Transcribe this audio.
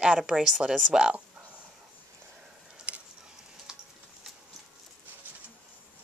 Add a bracelet as well.